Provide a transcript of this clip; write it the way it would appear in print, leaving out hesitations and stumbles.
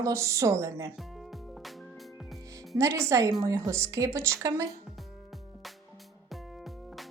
Солене. Нарізаємо його скибочками.